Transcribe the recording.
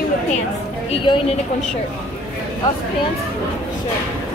With pants. Y yo y Nene con shirt. Us pants, shirt.